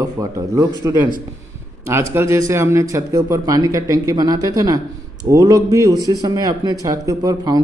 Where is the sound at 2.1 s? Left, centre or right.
Centre.